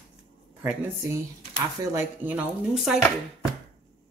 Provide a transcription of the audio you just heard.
Pregnancy. I feel like, you know, new cycle.